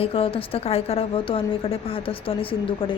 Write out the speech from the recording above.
काही कळत नसतं काय करावं. तो अन्वीकडे पाहत असतो आणि सिंधूकडे.